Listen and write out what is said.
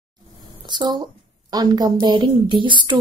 So on comparing these two